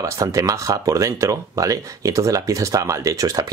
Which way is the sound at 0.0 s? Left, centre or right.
Right.